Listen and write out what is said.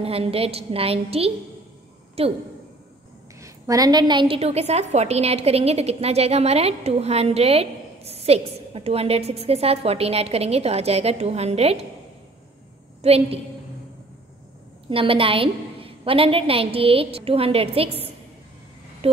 192। 192 के साथ 14 ऐड करेंगे तो कितना जाएगा हमारा 206, और 206 के साथ 14 ऐड करेंगे तो आ जाएगा 220। Number 9, 198, 206।